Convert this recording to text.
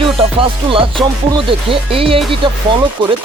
ভিডিওটা first to last সম্পূর্ণ দেখে এই আইডিটা ফলো করে।